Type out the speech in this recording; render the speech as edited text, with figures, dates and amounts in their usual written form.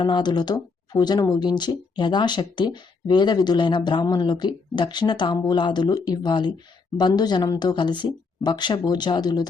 పూజను ముగించి యథాశక్తి వేద విధులైన బ్రాహ్మణులకి దక్షిణ తాంబూలాదులు ఇవ్వాలి. బంధుజనంతో కలిసి భక్ష్యభోజ్యాదులతో.